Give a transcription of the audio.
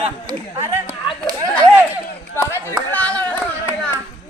अरे.